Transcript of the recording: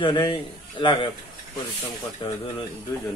দুজনেই লাগে পরিশ্রম করতে হবে, দুইজন।